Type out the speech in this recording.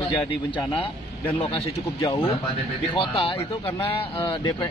Terjadi bencana dan lokasi cukup jauh di kota itu karena DP.